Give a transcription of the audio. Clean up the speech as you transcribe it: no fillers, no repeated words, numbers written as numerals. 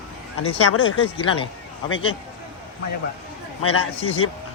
อันนี้แซ่บบ่ได้เคยกินแล้วนี่เอาไปกิน ไม่ยักบะ ไม่ละ40